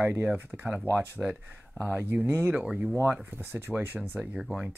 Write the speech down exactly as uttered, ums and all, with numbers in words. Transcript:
Idea of the kind of watch that uh, you need or you want, or for the situations that you're going